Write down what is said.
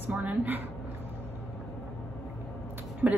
Morning. But